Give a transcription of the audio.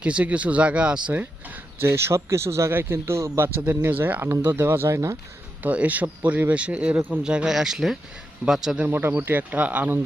কিছু কিছু জায়গা আছে যে সব কিছু জায়গায় কিন্তু বাচ্চাদের নিয়ে যায় আনন্দ দেওয়া যায় না। তো এইসব পরিবেশে এরকম জায়গায় আসলে বাচ্চাদের মোটামুটি একটা আনন্দ।